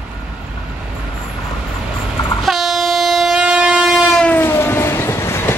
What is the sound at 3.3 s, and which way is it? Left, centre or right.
Train, centre.